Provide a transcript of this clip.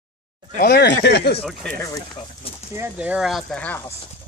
Oh, there he is. Okay, here we go. He had to air out the house.